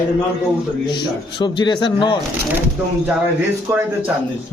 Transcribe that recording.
এটা নর কবুতর, রেসার। সবজি রেসার নর। একদম যারা রেস করাইতে চান।